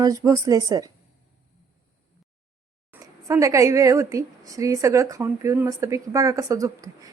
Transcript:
Bhosale sir. संध्याकाळी वेळ होती. श्री सगळं खाऊन पिऊन मस्तपैकी बघा कसं झोपतोय.